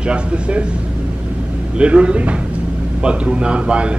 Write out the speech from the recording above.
Injustices, literally, but through nonviolent.